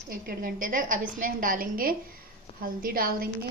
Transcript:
1-1.5 घंटे तक। अब इसमें हम डालेंगे हल्दी डाल देंगे।